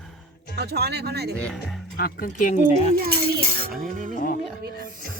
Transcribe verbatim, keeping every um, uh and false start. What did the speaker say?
เอาช้อนให้เขาหน่อยดิ นี่ อ่ะเครื่องเคียงอยู่ไหนอะ อันนี้นี่นี่นี่